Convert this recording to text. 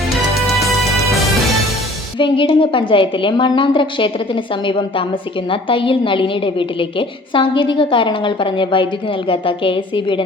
വെങ്കിടങ്ങ് പഞ്ചായത്തിലെ മണ്ണാന്ത്ര ക്ഷേത്രത്തിന് സമീപം താമസിക്കുന്ന തയ്യിൽ നളിനിയുടെ വീട്ടിലേക്ക് സാങ്കേതിക കാരണങ്ങൾ പറഞ്ഞ് വൈദ്യുതി നൽകാത്ത KSEBയുടെ.